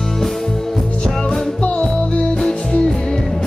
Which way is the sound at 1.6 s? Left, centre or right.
Left.